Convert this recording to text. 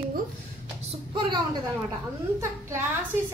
సూపర్గా ఉంటుంది అనమాట. అంత క్లాసీ.